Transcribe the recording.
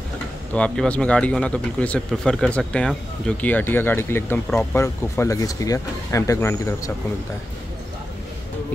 तो आपके पास में गाड़ी होना तो बिल्कुल इसे प्रेफर कर सकते हैं आप, जो कि अर्टिगा गाड़ी के लिए एकदम प्रॉपर कुफा लगेज के लिए एमटेक ब्रांड की तरफ से आपको मिलता है।